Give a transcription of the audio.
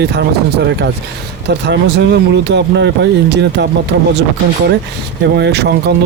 এই থার্মোসেন্সরের কাজ। তার থার্মোসেন্সর মূলত আপনার ইঞ্জিনের তাপমাত্রা পর্যবেক্ষণ করে এবং এর সংক্রান্ত।